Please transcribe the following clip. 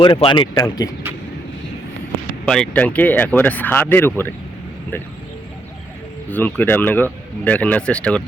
উপরে পানির ট্যাঙ্কি, পানির ট্যাঙ্কি একেবারে ছাদের উপরে। দেখেন, জুম করে আপনাকে দেখানোর চেষ্টা করতে।